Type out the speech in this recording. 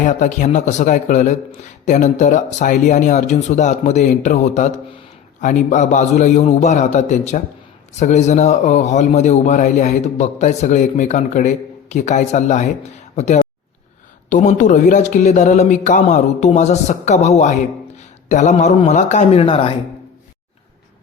आता की ह्यांना कसं काय कळलं. त्यानंतर सायली आणि अर्जुनसुद्धा आतमध्ये एंटर होतात आणि बाजूला येऊन उभा राहतात त्यांच्या. सगळेजण हॉलमध्ये उभा राहिले आहेत, बघतायत सगळे एकमेकांकडे की काय चाललं आहे. मग तो म्हणतो, रविराज किल्लेदाराला मी का मारू? तो माझा सक्का भाऊ आहे, त्याला मारून मला काय मिळणार आहे?